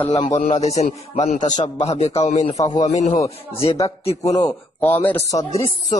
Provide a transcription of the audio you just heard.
বর্ণনা দিয়েছেন, মান তাশাব্বাহা বিকাউমিন ফাহুয়া মিনহু, যে ব্যক্তি কোনো কওমের সদৃশ্য।